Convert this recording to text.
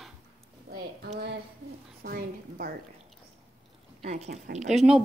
Wait, I want to find Bart. I can't find Bart. There's no